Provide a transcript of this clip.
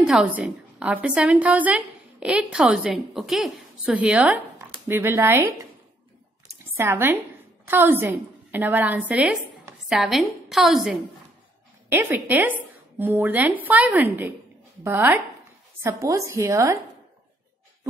7,000. After 7,000, 8,000. Okay, so here we will write 7,000 and our answer is 7,000 if it is more than 500. But suppose here